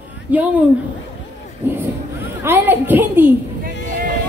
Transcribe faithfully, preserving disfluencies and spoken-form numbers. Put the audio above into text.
영우. I like candy.